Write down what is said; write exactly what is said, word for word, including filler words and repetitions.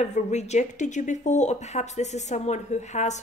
Rejected you before, or perhaps this is someone who has